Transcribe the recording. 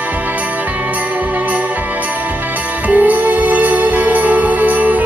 (no speech)